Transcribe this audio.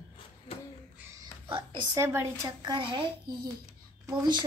और इससे बड़ी चक्कर है ये, वो भी।